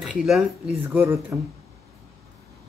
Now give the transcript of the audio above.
מתחילה לסגור אותם.